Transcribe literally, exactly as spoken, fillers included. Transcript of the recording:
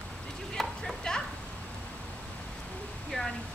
Did you get tripped up? Here, honey.